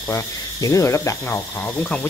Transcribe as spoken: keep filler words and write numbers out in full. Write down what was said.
Và những người lắp đặt nào họ cũng không có.